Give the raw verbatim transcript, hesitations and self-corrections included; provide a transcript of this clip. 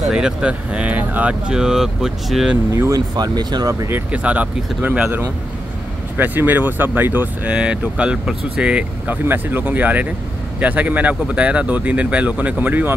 ज़हीर अख्तर हैं। आज कुछ न्यू इन्फॉर्मेशन और अपडेट के साथ आपकी खिदमत में हाज़िर हूँ। स्पेशली मेरे वो सब भाई दोस्त, तो कल परसों से काफ़ी मैसेज लोगों के आ रहे थे। जैसा कि मैंने आपको बताया था दो तीन दिन पहले, लोगों ने कमेंट भी वहाँ।